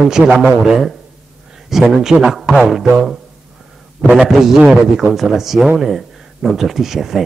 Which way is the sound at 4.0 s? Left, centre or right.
Right.